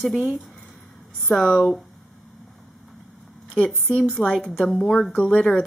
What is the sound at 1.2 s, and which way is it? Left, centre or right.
Speech, centre.